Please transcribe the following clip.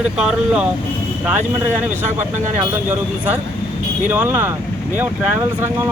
కారుల్లో రాజమండ్రి కానీ విశాఖపట్నం కానీ వెళ్ళడం జరుగుతుంది సార్. దీనివలన మేము ట్రావెల్స్ రంగంలో.